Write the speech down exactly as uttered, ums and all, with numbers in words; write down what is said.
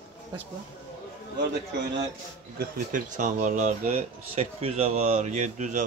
Bəs bunlar? Bunlar da köhnə qırx litr samovarlardır. səkkiz yüzə var, yeddi yüzə.